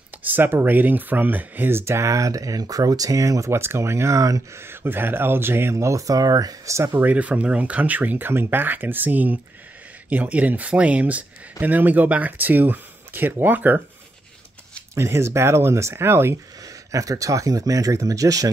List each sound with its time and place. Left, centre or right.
0.2 s speech: right
4.6 s speech: right
6.9 s speech: right
15.0 s speech: right
16.6 s speech: right